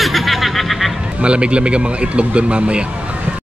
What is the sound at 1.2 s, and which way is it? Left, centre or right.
Speech, right.